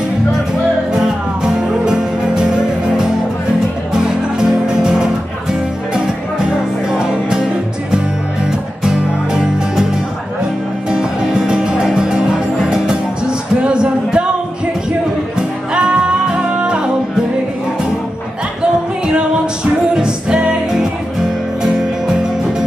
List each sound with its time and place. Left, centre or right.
0.9 s music: centre
8.5 s music: centre
10.9 s music: centre
13.6 s a sound: centre
15.3 s music: centre
18.6 s music: right